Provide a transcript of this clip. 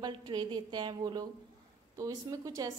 Tray देते हैं वो लोग। तो इसमें कुछ ऐसे।